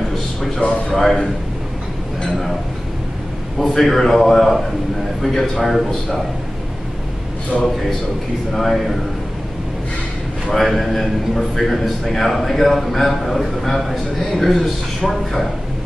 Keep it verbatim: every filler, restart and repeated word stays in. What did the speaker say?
Just switch off driving, and uh, we'll figure it all out, and uh, if we get tired, we'll stop. So, okay, so Keith and I are driving, and we're figuring this thing out, and I get out the map, and I look at the map, and I said, hey, there's this shortcut.